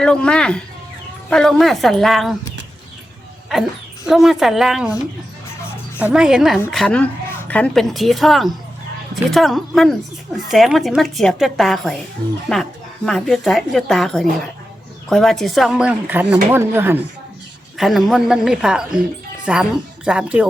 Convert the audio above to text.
ลงมา พอลงมาชั้นล่าง อันลงมาชั้นล่าง ผัดมาเห็นอันขัน ขันเป็นสีทอง สีทองมันแสงมันสิมาเสียบแต่ตาข่อย มาบ มาบอยู่ตาข่อยนี่ล่ะ ข่อยว่าสิส่องเบิ่งขันน้ำมนต์อยู่หั่น ขันน้ำมนต์มันมีพระสามสี่